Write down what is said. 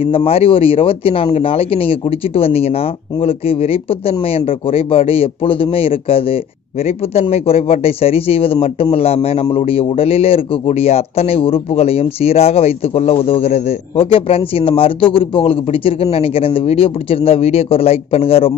இந்த மாதிரி ஒரு 24 நாளைக்கு நீங்கள் குடிச்சிட்டு வந்தீங்கன்னா உங்களுக்கு விரைப்புத்தன்மை என்ற குறைபாடு எப்பொழுதுமே இருக்காது. விரைப்புத்தன்மை குறைபாட்டை சரி செய்வது மட்டுமில்லாமல் நம்மளுடைய உடலிலே இருக்கக்கூடிய அத்தனை உறுப்புகளையும் சீராக வைத்துக்கொள்ள உதவுகிறது. ஓகே ஃப்ரெண்ட்ஸ், இந்த மருத்துவ குறிப்பு உங்களுக்கு பிடிச்சிருக்குன்னு நினைக்கிறேன். இந்த வீடியோ பிடிச்சிருந்தா வீடியோக்கு ஒரு லைக் பண்ணுங்கள். ரொம்ப